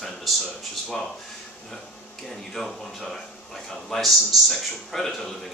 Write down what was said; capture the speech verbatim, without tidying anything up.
Offender search as well. You know, again, you don't want a, like a licensed sexual predator living